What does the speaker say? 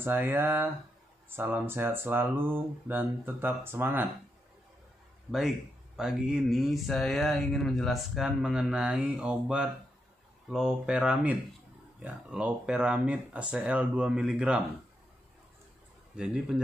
Saya, salam sehat selalu dan tetap semangat. Baik, pagi ini saya ingin menjelaskan mengenai obat Loperamid, ya, Loperamid ACL 2 mg. Jadi